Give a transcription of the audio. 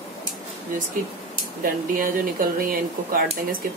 जो इसकी डंडियां जो निकल रही हैं इनको काट देंगे, इसके।